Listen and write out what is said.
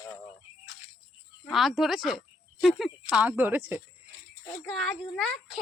আঁক ধরেছে, আঁক ধরেছে। এই গাছগুলো।